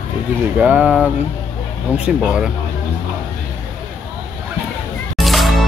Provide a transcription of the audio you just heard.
Tudo desligado. Vamos embora.